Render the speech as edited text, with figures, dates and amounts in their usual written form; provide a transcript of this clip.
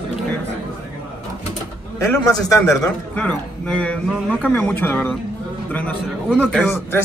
Es lo más estándar, ¿no? Claro, no cambia mucho, la verdad. Tres Uno que Tres.